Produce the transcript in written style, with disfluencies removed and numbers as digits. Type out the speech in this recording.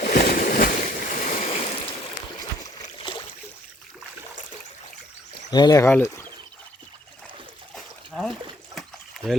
7:15.